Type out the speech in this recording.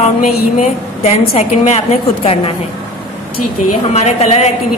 Round में ई में, then second में आपने खुद करना है। ठीक है, ये हमारे कलर एक्टिविटी।